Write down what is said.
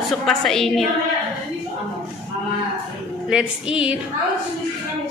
Usok pa sa init. Let's eat.